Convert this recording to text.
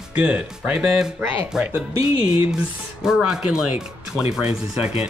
Good, right, babe? Right. Right. The Beebs, we're rocking like 20 frames a second.